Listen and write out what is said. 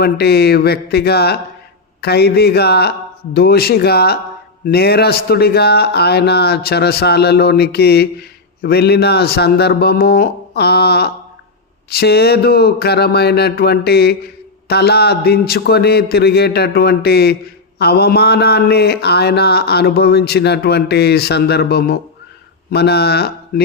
వ్యక్తిగా, ఖైదీగా, దోషిగా, నేరస్తుడిగా ఆయన చెరసాలలోనికి వెళ్ళిన సందర్భము, ఆ చేదుకరమైనటువంటి తల దించుకొని తిరిగేటటువంటి అవమానాన్ని ఆయన అనుభవించినటువంటి సందర్భము. మన.